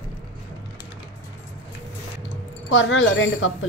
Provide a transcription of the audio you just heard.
కొర్రలు 2 కప్పులు.